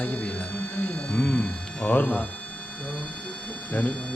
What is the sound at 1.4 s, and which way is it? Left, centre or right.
Speech, left.